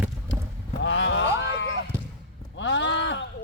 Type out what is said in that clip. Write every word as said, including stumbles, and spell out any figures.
아. 와.